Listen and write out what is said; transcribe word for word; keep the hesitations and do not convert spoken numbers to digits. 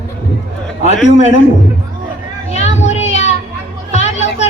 आत येऊ मॅडम? या मोरे, या. फार लवकर.